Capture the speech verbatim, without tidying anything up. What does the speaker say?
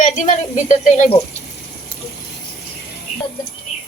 ডিমের ভিতরতে খাইবো।